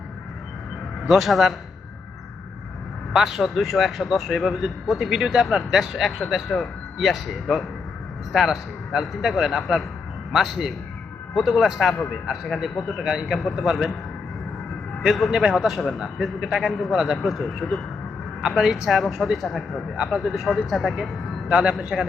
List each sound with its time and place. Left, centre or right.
1.0 s a man's voice: centre
3.1 s a man's voice: centre
15.0 s a man's voice: centre
21.5 s a man's voice: centre
21.8 s a man's voice: centre